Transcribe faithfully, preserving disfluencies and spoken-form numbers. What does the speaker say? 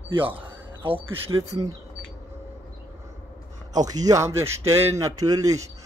Ja, auch geschliffen. Auch hier haben wir Stellen natürlich,